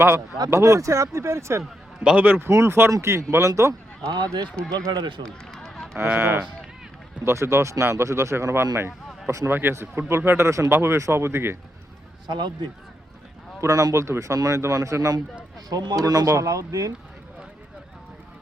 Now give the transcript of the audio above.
বাবু। আপনি পেরেছেন, আপনি পেরেছেন। বাফুফের ফুল ফর্ম কি বলেন তো? Bangladesh football federation. হ্যাঁ, 10-এ 10 না, 10-এ 10 এখনো পান নাই, প্রশ্ন বাকি আছে। ফুটবল ফেডারেশন বাফুফের সভাপতিকে? সালাউদ্দিন। পুরো নাম বলতে হবে, সম্মানিত মানুষের নাম। পুরো নাম বল। সালাউদ্দিন।